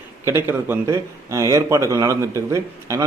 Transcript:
கிடைக்கிறதுக்கு வந்து ஏற்பாடுகள் நடந்துட்டு இருக்குது. அதனால்.